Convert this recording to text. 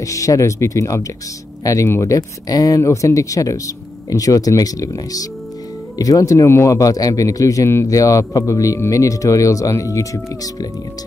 shadows between objects, adding more depth and authentic shadows. In short, it makes it look nice. If you want to know more about ambient occlusion, there are probably many tutorials on YouTube explaining it.